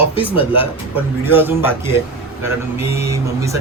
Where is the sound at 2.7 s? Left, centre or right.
Centre.